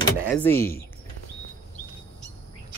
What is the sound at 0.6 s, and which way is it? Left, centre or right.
Speech, left.